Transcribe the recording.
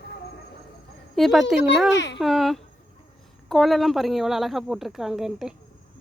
இது பார்த்தீங்கன்னா கோலம்லாம் பாருங்கள் எவ்வளோ அழகாக போட்டிருக்காங்கன்ட்டு.